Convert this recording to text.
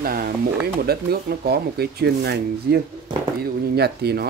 Là mỗi một đất nước nó có một cái chuyên ngành riêng. Ví dụ như Nhật thì nó.